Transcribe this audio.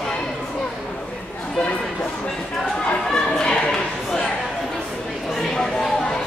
But I think that's.